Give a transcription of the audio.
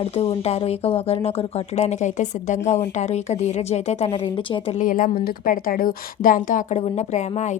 ఉంటారు. ఇక ఒకరినొకరు కొట్టడానికి అయితే సిద్ధంగా ఉంటారు. ఇక ధీరజ్ అయితే తన రెండు చేతుల్ని ఇలా ముందుకు పెడతాడు. దాంతో అక్కడ ఉన్న ప్రేమ.